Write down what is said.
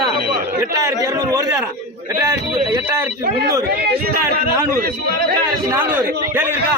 8200 ஒரு தாரம். 8300, 8400, 8400. ஏழு இருக்கா?